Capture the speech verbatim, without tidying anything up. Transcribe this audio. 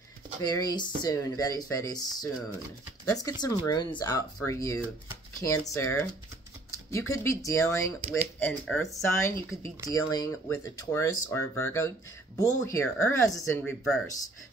Very soon, very, very soon. Let's get some runes out for you, Cancer. You could be dealing with an earth sign. You could be dealing with a Taurus or a Virgo. Bull here, Uruz is in reverse.